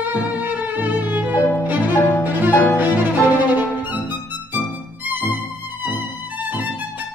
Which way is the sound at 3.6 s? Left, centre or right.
Right.